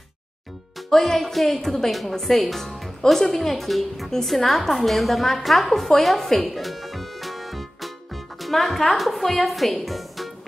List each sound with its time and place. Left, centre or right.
0.8 s music: centre
3.1 s a woman's voice: centre
6.0 s music: centre
8.9 s a woman's voice: centre
9.8 s music: centre